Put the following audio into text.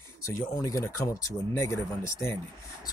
So you're only going to come up to a negative understanding.